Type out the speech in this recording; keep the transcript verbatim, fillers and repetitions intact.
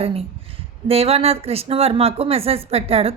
Devanath కృష్ణవర్మకు message పెట్టాడు.